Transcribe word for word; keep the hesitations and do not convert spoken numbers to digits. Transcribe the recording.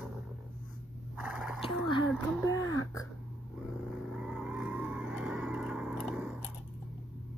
Galahad, come back!